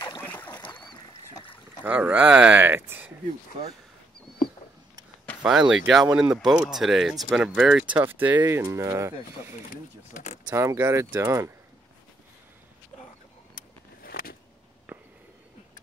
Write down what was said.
All right. Finally got one in the boat today. It's been a very tough day, and Tom got it done.